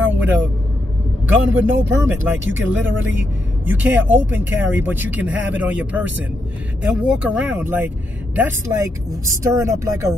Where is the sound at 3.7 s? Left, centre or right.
Centre.